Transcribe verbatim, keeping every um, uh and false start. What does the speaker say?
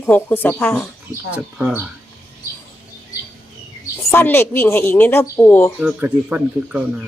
หกพฤษภา พฤษภา ฟันเหล็กวิ่งให้อีกนี่เด้อปู เออกะสิฟันคือเก่านะ